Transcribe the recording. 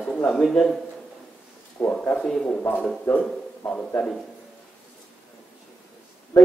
Cũng là nguyên nhân của các cái vụ bạo lực giới, bạo lực gia đình. Đây.